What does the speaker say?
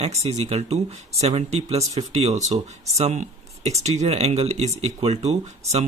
X is equal to 70 plus 50 also. Sum exterior angle is equal to sum.